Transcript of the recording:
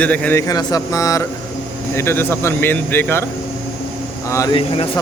দেখেন এখানে আছে আপনার, এটা হচ্ছে আপনার মেন ব্রেকার, আর এইখানে আছে।